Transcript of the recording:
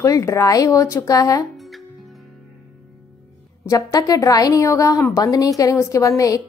बिल्कुल ड्राई हो चुका है। जब तक ये ड्राई नहीं होगा हम बंद नहीं करेंगे। उसके बाद मैं एक